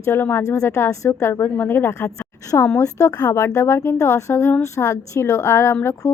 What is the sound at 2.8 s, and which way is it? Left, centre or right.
A woman's voice, left.